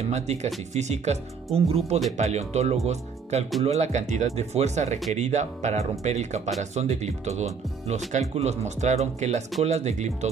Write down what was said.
Matemáticas y físicas, un grupo de paleontólogos calculó la cantidad de fuerza requerida para romper el caparazón de Glyptodon. Los cálculos mostraron que las colas de